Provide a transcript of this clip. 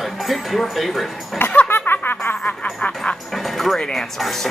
Pick your favorite. Great answers.